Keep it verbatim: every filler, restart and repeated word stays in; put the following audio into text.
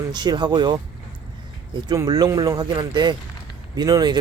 실하고요. 예, 좀 물렁물렁 하긴 한데 민어는.